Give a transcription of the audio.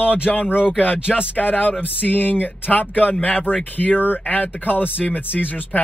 John Rocha just got out of seeing Top Gun Maverick here at the Coliseum at Caesars Palace.